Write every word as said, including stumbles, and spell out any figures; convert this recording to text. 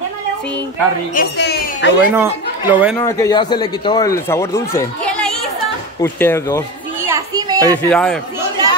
Sí. Está rico. Este... Lo bueno, lo bueno es que ya se le quitó el sabor dulce. ¿Quién la hizo? Ustedes dos. Sí, así me... Felicidades. Sí.